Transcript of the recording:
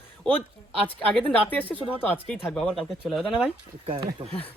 ও আজ আগের দিন রাতে এসেছে, শুধুমাত্র আজকেই থাকবে, আবার কালকে চলে যাবে, তাই না ভাই? একদম।